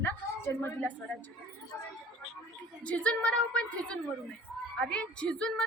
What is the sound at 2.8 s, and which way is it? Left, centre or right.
A woman's voice, centre.